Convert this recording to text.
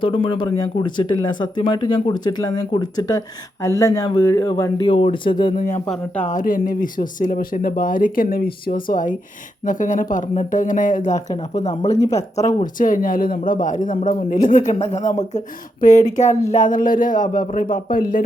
മുഴുവൻ പറഞ്ഞു, ഞാൻ കുടിച്ചിട്ടില്ല, സത്യമായിട്ട് ഞാൻ കുടിച്ചിട്ടില്ല, ഞാൻ കുടിച്ചിട്ട് അല്ല ഞാൻ വണ്ടി ഓടിച്ചതെന്ന് ഞാൻ പറഞ്ഞിട്ട് ആരും എന്നെ വിശ്വസിച്ചില്ല. പക്ഷേ എന്റെ ഭാര്യയ്ക്ക് എന്നെ വിശ്വാസമായി എന്നൊക്കെ ഇങ്ങനെ പറഞ്ഞിട്ട് ഇങ്ങനെ ഇതാക്കണം. അപ്പോൾ നമ്മളിനിയിപ്പോൾ എത്ര കുടിച്ചു കഴിഞ്ഞാലും നമ്മുടെ ഭാര്യ നമ്മുടെ മുന്നിൽ നിൽക്കണമെങ്കിൽ നമുക്ക് പേടിക്കാനില്ല എന്നുള്ളൊരു അഭിപ്രായം. അപ്പോൾ എല്ലാവരും.